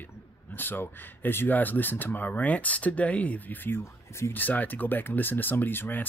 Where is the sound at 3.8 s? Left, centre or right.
Left.